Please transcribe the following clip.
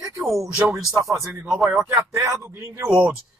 O que é que o Jean Wyllys está fazendo em Nova York? É a terra do Glenn Greenwald.